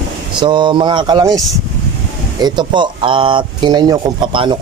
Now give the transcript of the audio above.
So mga kalangis, ito po, at tingnan nyo kung paano.